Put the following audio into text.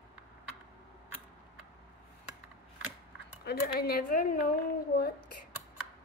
I never know what.